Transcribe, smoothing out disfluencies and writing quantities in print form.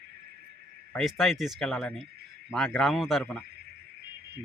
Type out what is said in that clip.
పై స్థాయి తీసుకెళ్లాలని మా గ్రామం తరపున.